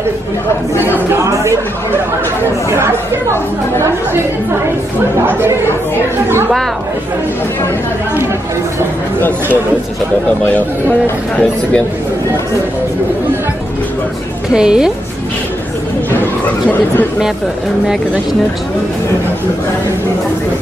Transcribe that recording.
Wow. Das ist 92, aber auch einmal ja. Voll krass. Gehen. Okay. Ich hätte jetzt mit mehr gerechnet.